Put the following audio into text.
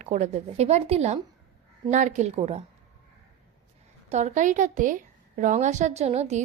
করে দেবে। এবার দিলাম নারকেল কোড়া। তরকারিটাতে রং আসার জন্য দিয়ে।